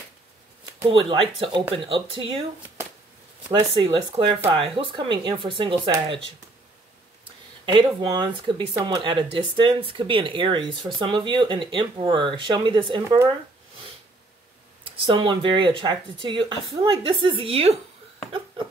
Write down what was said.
Who would like to open up to you. Let's see. Let's clarify. Who's coming in for single Sag? Eight of Wands could be someone at a distance. Could be an Aries for some of you. An Emperor. Show me this Emperor. Someone very attracted to you. I feel like this is you.